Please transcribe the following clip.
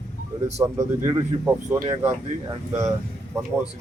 That is under the leadership of Sonia Gandhi and Manmohan Singh.